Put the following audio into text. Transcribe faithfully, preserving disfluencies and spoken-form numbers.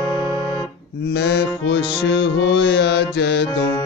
मैं खुश होया जदों।